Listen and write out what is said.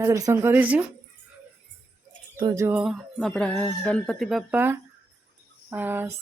દર્શન કરીશું. તો જો આપણા ગણપતિ બાપ્પા આ.